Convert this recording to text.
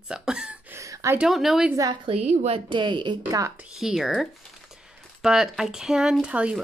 So I don't know exactly what day it got here, but I can tell you